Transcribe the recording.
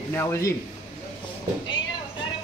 Ne auzim.